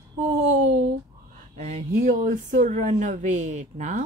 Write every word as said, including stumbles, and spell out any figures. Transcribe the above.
Oh, and he also run away. Now.